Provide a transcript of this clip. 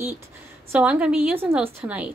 Eat. So I'm going to be using those tonight.